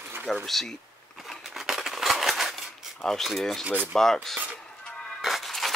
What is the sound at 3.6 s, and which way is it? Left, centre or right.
Speech, right.